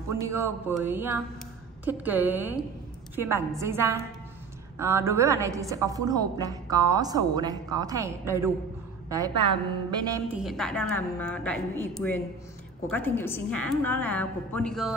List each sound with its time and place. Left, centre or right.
0.1 s a woman's voice: centre
10.3 s a woman's voice: centre